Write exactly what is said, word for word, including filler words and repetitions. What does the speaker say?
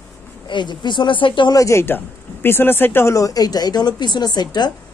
এই যে পিছনের সাইডটা হলো এই যে এইটা, পিছনের সাইডটা হলো এইটা, এটা হলো পিছনের সাইডটা।